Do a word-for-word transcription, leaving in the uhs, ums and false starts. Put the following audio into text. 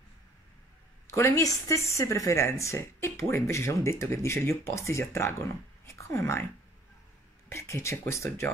Con le mie stesse preferenze. Eppure invece c'è un detto che dice gli opposti si attraggono. E come mai? Perché c'è questo gioco?